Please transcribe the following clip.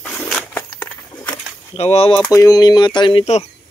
Kawawa po yung may mga tanim nito.